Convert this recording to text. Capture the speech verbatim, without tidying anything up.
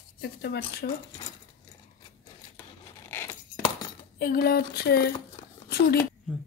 দেখতে পাচ্ছ। এগুলো হচ্ছে চুড়ি।